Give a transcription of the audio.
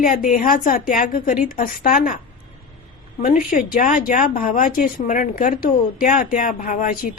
देहाचा त्याग करीत असताना मनुष्य ज्या ज्या भावाचे स्मरण करतो त्या त्या भावाची.